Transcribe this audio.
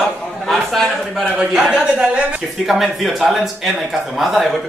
Αυτά είναι από την παραγωγή. Άντε, άντε τα λέμε. Σκεφτήκαμε δύο challenge, ένα η κάθε ομάδα, εγώ και ο